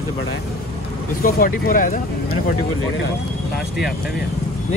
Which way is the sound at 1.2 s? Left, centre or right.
Left.